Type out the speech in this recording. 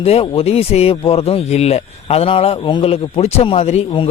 உதவி செய்ய போகிறதும் இல்லை. அதனால் உங்களுக்கு பிடிச்ச மாதிரி உங்கள்